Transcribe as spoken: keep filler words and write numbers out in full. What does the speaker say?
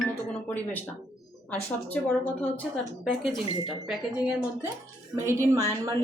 মতো কোনো পরিবেশ না। আর সবচেয়ে বড় কথা হচ্ছে তার প্যাকেজিং, যেটা প্যাকেজিংয়ের মধ্যে মেড ইন মায়ানমার।